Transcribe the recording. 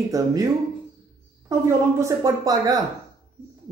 Mil, é um violão que você pode pagar.